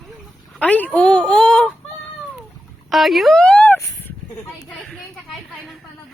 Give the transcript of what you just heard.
Ay, oo! Ayos! Hi guys, ngayon kakain tayo ng talaba.